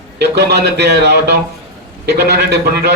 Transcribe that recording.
ఎక్కువ మంది రావటం, ఇక్కడ ఉన్నటువంటి.